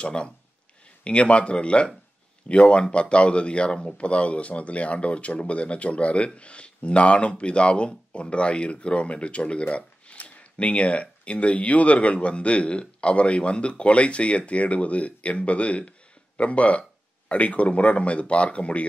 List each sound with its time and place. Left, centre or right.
0.0 s speech: left